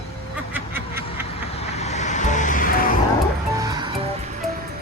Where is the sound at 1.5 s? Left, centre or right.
Centre.